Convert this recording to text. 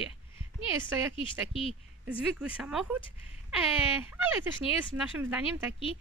Nie jest to jakiś taki zwykły samochód, ale też nie jest naszym zdaniem taki